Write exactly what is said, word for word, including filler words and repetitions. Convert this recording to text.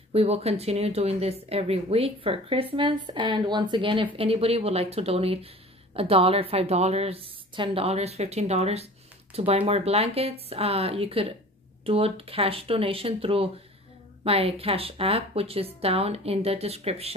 We will continue doing this every week for Christmas. And once again, if anybody would like to donate a dollar, five dollars, ten dollars, fifteen dollars to buy more blankets, uh, you could do a cash donation through my Cash App, which is down in the description.